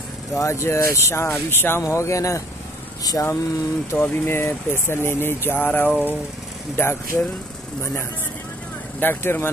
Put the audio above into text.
तो आज शाम, अभी शाम हो गया ना, शाम, तो अभी मैं पैसा लेने जा रहा हूँ डॉक्टर मना से। डॉक्टर।